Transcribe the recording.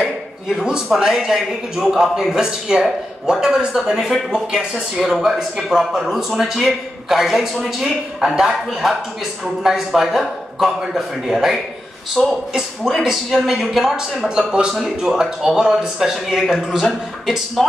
ये रूल्स बनाए जाएंगे कि जो आपने इन्वेस्ट किया है, whatever is the benefit, वो कैसे शेयर होगा, इसके प्रॉपर रूल्स होने चाहिए, गाइडलाइंस होने चाहिए, and that will have to be scrutinized by the government of India, right? So इस पूरे डिसीजन में you can not से, मतलब पर्सनली जो ओवरऑल डिस्कशन ये है, conclusion, it's not.